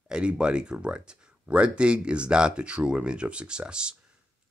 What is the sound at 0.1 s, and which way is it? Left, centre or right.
Speech, centre.